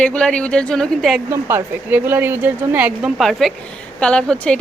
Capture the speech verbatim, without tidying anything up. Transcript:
Regular ইউজের জন্য কিন্তু একদম পারফেক্ট, রেগুলার ইউজের জন্য একদম পারফেক্ট। কালার হচ্ছে এটা।